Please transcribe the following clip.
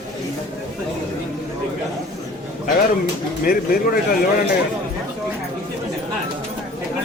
అయ్యారు, మీరు కూడా ఇట్లా నిలబడండి.